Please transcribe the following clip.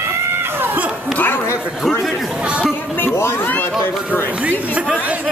I don't have to drink it. Wine is my favorite drink.